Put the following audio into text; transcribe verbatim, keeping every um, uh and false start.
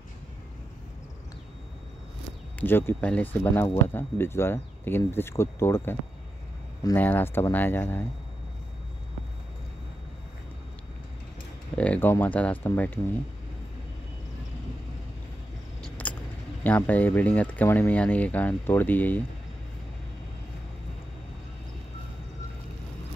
जो कि पहले से बना हुआ था ब्रिज द्वारा, लेकिन ब्रिज को तोड़कर नया रास्ता बनाया जा रहा है। गौ माता रास्ते में बैठी हुई है। यहाँ पर ये बिल्डिंग अतिक्रमण में आने के कारण तोड़ दी गई है।